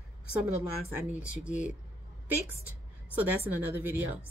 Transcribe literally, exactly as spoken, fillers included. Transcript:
Some of the locks I need to get fixed. So that's in another video.